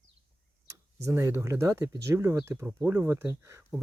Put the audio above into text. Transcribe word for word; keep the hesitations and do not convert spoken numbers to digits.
За нею доглядати, підживлювати, прополювати.